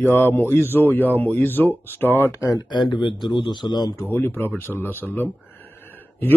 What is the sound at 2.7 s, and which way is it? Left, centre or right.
A man's voice, left.